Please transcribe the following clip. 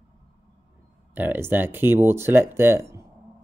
There it is there, keyboard, select it.